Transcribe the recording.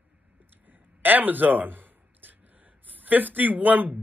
Amazon, $51